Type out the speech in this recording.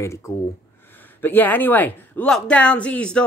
Really cool. But yeah, anyway, lockdown's eased up.